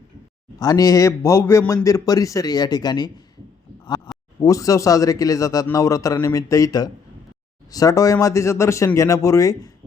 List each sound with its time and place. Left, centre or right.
0.6 s a man's voice: centre
3.8 s a sound: centre
4.4 s a man's voice: centre